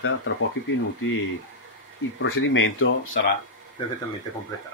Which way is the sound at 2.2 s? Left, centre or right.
Left.